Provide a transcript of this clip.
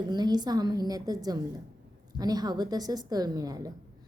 लग्नही 6 महिन्यातच जमलं आणि हवं तसं स्थळ मिळालं.